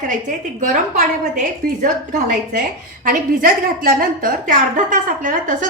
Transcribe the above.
करायचंय, ते गरम पाण्यामध्ये भिजत घालायचंय आणि भिजत घातल्यानंतर ते अर्धा तास आपल्याला तसंच.